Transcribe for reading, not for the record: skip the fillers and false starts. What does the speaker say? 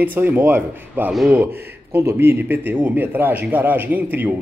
Seu imóvel, valor, condomínio, IPTU, metragem, garagem, entre outros.